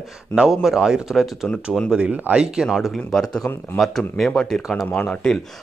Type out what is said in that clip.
November 1999 ஐக்கிய நாடுகளின் வர்த்தகம் மற்றும் மேம்பாட்டிற்கான மாநாட்டில்